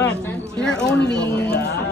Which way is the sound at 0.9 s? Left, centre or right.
Left.